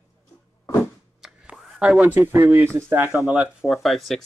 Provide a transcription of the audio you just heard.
All right, 1, 2, 3, we use the stack on the left, 4, 5, 6,